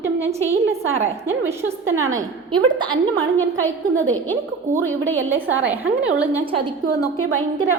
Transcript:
ഞാൻ ചെയ്യില്ല സാറേ, ഞാൻ വിശ്വസ്തനാണ്, ഇവിടുത്തെ അന്നമാണ് ഞാൻ കഴിക്കുന്നത്, എനിക്ക് കൂറ് ഇവിടെയല്ലേ സാറേ, അങ്ങനെയുള്ള ഞാൻ ചതിക്കുമെന്നൊക്കെ ഭയങ്കര